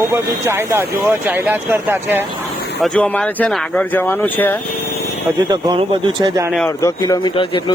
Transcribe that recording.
બહુ બધું ચાલ્યા, હજુ ચાલ્યા જ કરતા છે. હજુ અમારે છે ને આગળ જવાનું છે. હજુ તો ઘણું બધું છે, જાણે અડધો કિલોમીટર જેટલું.